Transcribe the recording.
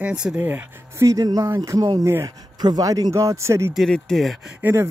Answer there. Feet in line, come on there. Providing God said he did it there. In a